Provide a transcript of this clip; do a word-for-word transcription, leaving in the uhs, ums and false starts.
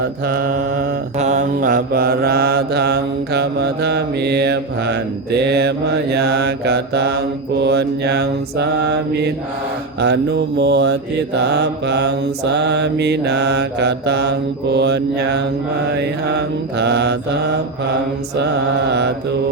ทา พังอปราทังคมทเมพันเตมยากตังปุญญังสามิ อนุโมทิตาพังสามินากตังปุญญังไมหังทาตาพังสาธุ